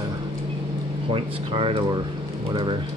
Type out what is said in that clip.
Points card or whatever.